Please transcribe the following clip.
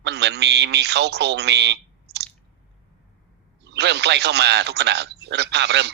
มันเหมือนมีเค้าโครงมี เริ่มใกล้เข้ามาทุกขณะภาพเริ่ม